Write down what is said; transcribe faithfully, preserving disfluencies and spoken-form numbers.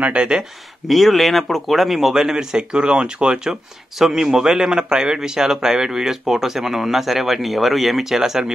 ఉన్నట్టయితే మీరు లేనప్పుడు కూడా మీ మొబైల్ని మీరు సెక్యూర్గా ఉంచుకోవచ్చు. సో మీ మొబైల్ ఏమైనా ప్రైవేట్ విషయాలు, private videos, photos ఏమైనా ఉన్నా సరే వాటిని ఎవరు ఏమి చేయాలి అసలు మీ.